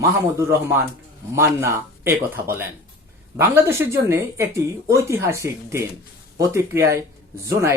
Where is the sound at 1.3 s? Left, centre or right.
Centre.